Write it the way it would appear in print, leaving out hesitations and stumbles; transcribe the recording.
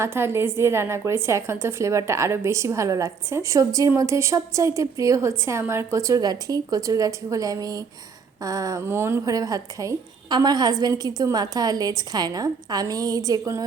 মাথা লেজ দিয়ে রান্না করেছি, এখন তো ফ্লেভারটা আরও বেশি ভালো লাগছে। সবজির মধ্যে সবচাইতে প্রিয় হচ্ছে আমার কচুর গাঠি। কচুর গাঠি হলে আমি মন ভরে ভাত খাই। আমার হাজব্যান্ড কিন্তু মাথা লেজ খায় না। আমি যে কোনো